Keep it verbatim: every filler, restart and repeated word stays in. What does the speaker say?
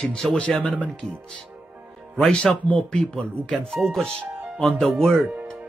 Rise up more people who can focus on the word.